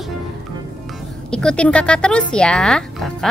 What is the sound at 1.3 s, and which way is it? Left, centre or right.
Speech, centre.